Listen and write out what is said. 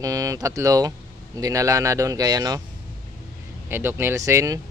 Yung tatlo, dinala na doon kay ano, kay Doc Nielsen.